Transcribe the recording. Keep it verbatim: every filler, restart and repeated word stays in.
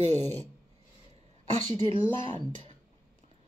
As she dey land.